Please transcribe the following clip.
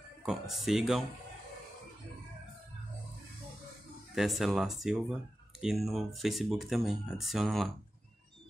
Sigam Tessela Silva e no Facebook também, adiciona lá.